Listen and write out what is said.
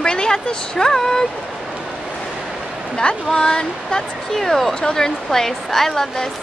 Braylee has a shirt. That one. That's cute. Children's Place. I love this.